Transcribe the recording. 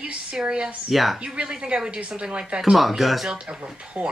You serious? Yeah. You really think I would do something like that? Come on, Gus. We have built a rapport.